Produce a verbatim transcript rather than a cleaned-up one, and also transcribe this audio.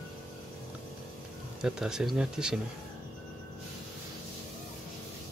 Lihat hasilnya di sini.